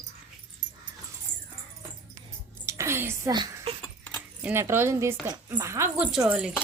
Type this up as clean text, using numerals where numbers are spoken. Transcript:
నిన్నటి రోజున తీసుకుని బాగా కూర్చోవాలి.